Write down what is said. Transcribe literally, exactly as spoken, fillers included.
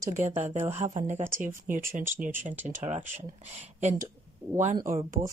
Together, they'll have a negative nutrient-nutrient interaction, and one or both.